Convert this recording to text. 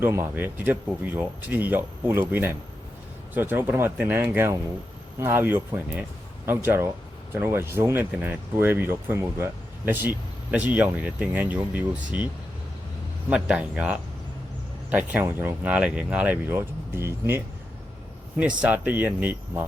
တော့မှာပဲဒီတက်ပို့ပြီးတော့ထိထိရောက်ပို့လုပ်ပေးနိုင်မှာဆိုတော့ကျွန်တော်ပထမသင်တန်းခန်းကိုငှားပြီးတော့ဖွင့်တယ်နောက်ကြတော့ကျွန်တော်ကရုံးနဲ့သင်တန်းနဲ့တွဲပြီးတော့ဖွင့်ဖို့အတွက်လက်ရှိရောက်နေတဲ့သင်္ဃန်းကျွန်း BOC မှတ်တိုင်ကတိုက်ခန်းကိုကျွန်တော်ငှားလိုက်တယ်ငှားလိုက်ပြီးတော့ဒီနှစ်နှစ်စာတရက်နေ့မှာ။